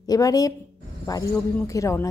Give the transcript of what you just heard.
এবারে বাড়ি অভিমুখে রওনা।